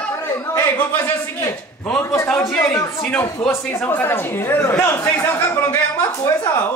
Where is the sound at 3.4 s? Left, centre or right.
Left.